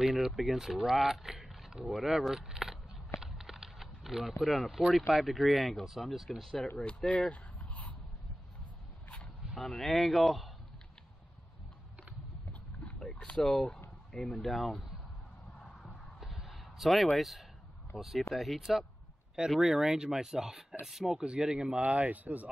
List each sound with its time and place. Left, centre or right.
0.0 s speech: centre
3.2 s a sound: centre
4.4 s speech: centre
7.1 s a sound: left
9.6 s speech: centre
12.8 s boat: centre
13.4 s speech: centre
14.4 s speech: centre
15.9 s a sound: centre
17.9 s speech: centre
21.8 s speech: right